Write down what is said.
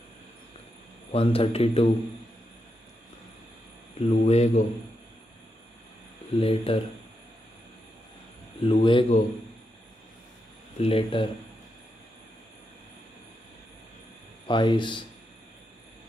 132. Luego, later. Luego, later. País.